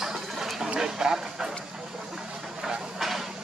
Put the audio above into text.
5។